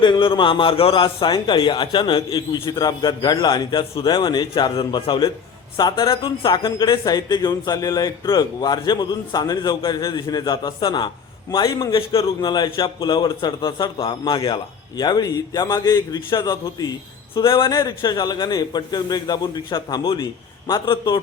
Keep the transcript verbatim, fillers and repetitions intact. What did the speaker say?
बेंगलोर महामार्गावर आज सायंकाळी अचानक एक विचित्र अपघात घडला आणि त्यात सुदैवाने चार जण बचावलेत. साताऱ्यातून चाकणकडे साहित्य घेऊन चाललेला एक ट्रक वारजेमधून चांदणी चौकाच्या दिशेने जात असताना माई मंगेशकर रुग्णालयाच्या पुलावर चढता चढता मागे आला. यावेळी त्यामागे एक रिक्षा जात होती. सुदैवाने रिक्षा चालकाने पटकन ब्रेक दाबून रिक्षा थांबवली, मात्र तो.